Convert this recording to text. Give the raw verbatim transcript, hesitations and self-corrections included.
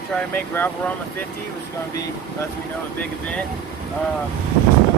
Try to make Gravelrama fifty, which is going to be, as we know, a big event. Um,